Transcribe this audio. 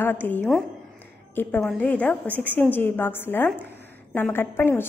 தெரியும். இப்போ வந்து இதை ஒரு 6 இன்ச்சு பாக்ஸில் நம்ம கட் பண்ணி வச்சு.